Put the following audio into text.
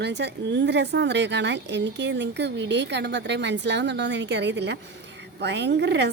വെച്ചാൽ എന്ത് രസമാണെന്നറിയോ കാണാൻ. എനിക്ക് നിങ്ങൾക്ക് വീഡിയോയിൽ കാണുമ്പോൾ അത്രയും മനസ്സിലാവുന്നുണ്ടോയെന്ന് എനിക്കറിയത്തില്ല. ഭയങ്കര.